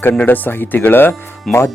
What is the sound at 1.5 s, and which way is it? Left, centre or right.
Speech, centre.